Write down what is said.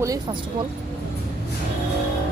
বলি first of all.